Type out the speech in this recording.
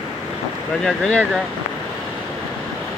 La ñaca ñaca.